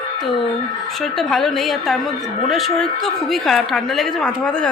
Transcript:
তো শরীরটা ভালো নেই, আর তার মধ্যে বোনের শরীর তো খুবই খারাপ, ঠান্ডা লেগেছে, মাথা ব্যথা।